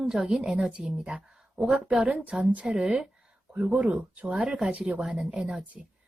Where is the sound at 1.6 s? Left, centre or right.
Centre.